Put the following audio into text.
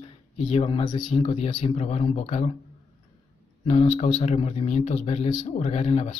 y llevan más de 5 días sin probar un bocado? ¿No nos causa remordimientos verles hurgar en la basura?